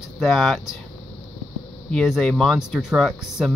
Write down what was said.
that he is a monster truck